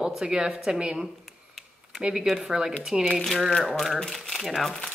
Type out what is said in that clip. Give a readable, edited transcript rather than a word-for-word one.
Ulta gift. I mean, maybe good for like a teenager or, you know.